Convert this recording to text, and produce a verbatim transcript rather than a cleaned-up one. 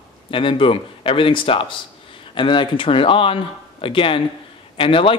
And then boom, everything stops. And then I can turn it on again. And I like